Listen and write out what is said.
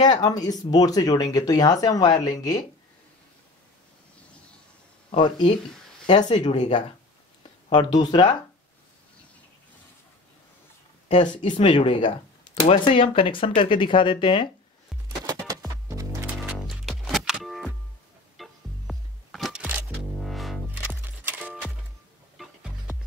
हम इस बोर्ड से जोड़ेंगे। तो यहाँ से हम वायर लेंगे और एक ऐसे जुड़ेगा और दूसरा इसमें जुड़ेगा। तो वैसे ही हम कनेक्शन करके दिखा देते हैं।